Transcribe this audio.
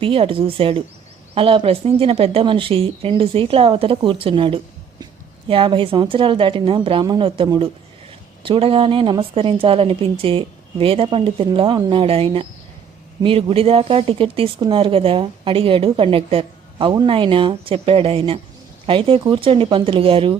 అటు చూశాడు. అలా ప్రశ్నించిన పెద్ద మనిషి 2 సీట్ల అవతల కూర్చున్నాడు. 50 సంవత్సరాలు దాటిన బ్రాహ్మణోత్తముడు. చూడగానే నమస్కరించాలనిపించే వేద పండితునిలా ఉన్నాడాయన. మీరు గుడిదాకా టికెట్ తీసుకున్నారు కదా? అడిగాడు కండక్టర్. అవునాయనా చెప్పాడాయన. అయితే కూర్చోండి పంతులు గారు.